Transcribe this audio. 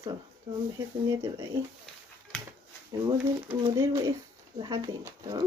تمام، بحيث ان هي تبقى إيه الموديل وقف لحد هنا، تمام.